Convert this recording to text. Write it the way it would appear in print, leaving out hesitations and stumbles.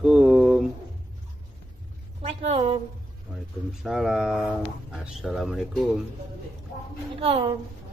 Assalamualaikum. Waalaikumsalam. Assalamualaikum. Assalamualaikum.